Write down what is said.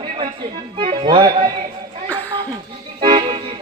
मी म्हणते. होय.